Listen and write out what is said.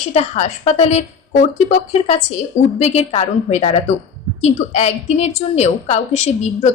সেটা হাসপাতালের কর্তৃপক্ষের কাছে উদ্বেগের কারণ হয়ে দাঁড়াতো। কিন্তু একদিনের জন্যেও কাউকে সে বিব্রত।